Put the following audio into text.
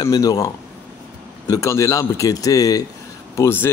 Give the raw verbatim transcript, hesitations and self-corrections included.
Menorah, le candélabre qui était posé.